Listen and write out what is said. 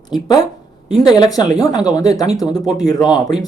இப்போ இந்த எலெக்ஷன்லையும் நாங்கள் வந்து தனித்து வந்து போட்டியிடுறோம் அப்படின்னு.